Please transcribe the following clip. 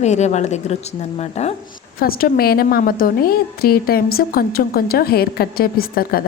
వేరే వాళ్ళ దగ్గర వచ్చిందనమాట. ఫస్ట్ మేనమామతోని 3 టైమ్స్ కొంచెం కొంచెం హెయిర్ కట్ చేపిస్తారు కదా.